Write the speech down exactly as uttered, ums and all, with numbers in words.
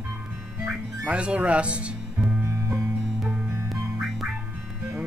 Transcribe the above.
Might as well rest. I'm